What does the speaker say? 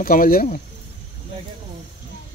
कमल जरा।